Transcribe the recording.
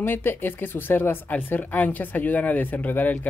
Promete es que sus cerdas, al ser anchas, ayudan a desenredar el